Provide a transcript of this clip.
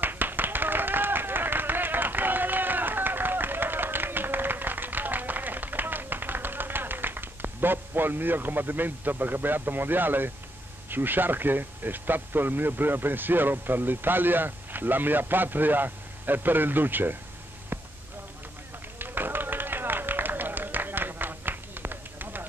Dopo il mio combattimento per il campionato mondiale su Sharke è stato il mio primo pensiero per l'Italia, la mia patria e per il Duce.